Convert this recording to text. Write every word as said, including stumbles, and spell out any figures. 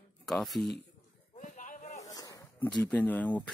काफ़ी जीपें जो हैं वो।